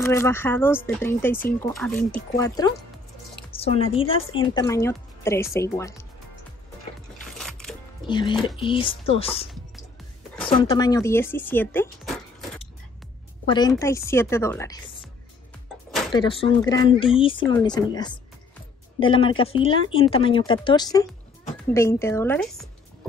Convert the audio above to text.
Rebajados de 35 a 24. Son Adidas en tamaño 13 igual. Y a ver, estos son tamaño 17. 47 dólares. Pero son grandísimos, mis amigas. De la marca Fila en tamaño 14, 20 dólares.